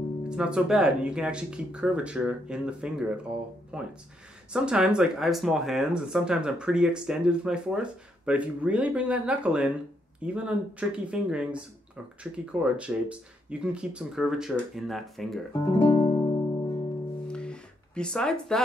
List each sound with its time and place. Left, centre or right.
0.3 s speech: centre
15.6 s music: centre
17.3 s music: centre